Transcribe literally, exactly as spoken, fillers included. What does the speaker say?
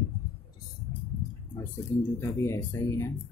और सेकंड जूता भी ऐसा ही है।